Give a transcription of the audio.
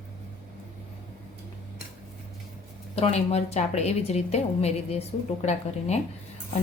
ત્રણેય મરચાં આપણે એવી જ રીતે ઉમેરી દઈશું ટુકડા કરીને.